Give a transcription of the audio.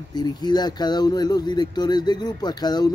Dirigida a cada uno de los directores de grupo, a cada uno.